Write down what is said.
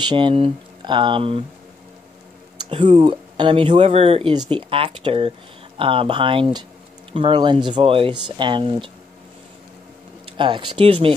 Who, and I mean, whoever is the actor behind Merlin's voice, and excuse me.